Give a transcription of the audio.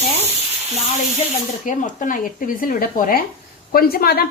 4 whistle வந்திருக்கு. மொத்தம் நான் 8 விசில் விட போகிறேன். கொஞ்சமாக தான்.